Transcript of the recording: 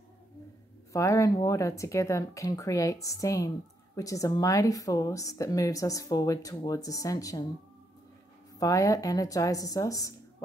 Fire and water together can create steam, which is a mighty force that moves us forward towards ascension. Fire energizes us,